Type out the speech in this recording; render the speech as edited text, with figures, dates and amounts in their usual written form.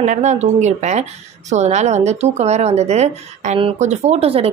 நேரம் தான் தூங்கியிருப்பேன். ஸோ அதனால் வந்து தூக்கம் வேறு வந்தது. அண்ட் கொஞ்சம் ஃபோட்டோஸ்.